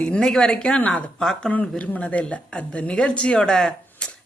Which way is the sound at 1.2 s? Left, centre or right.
Centre.